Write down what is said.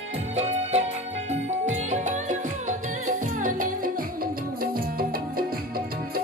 (no speech)